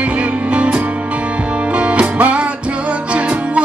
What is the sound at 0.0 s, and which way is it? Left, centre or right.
Music, right.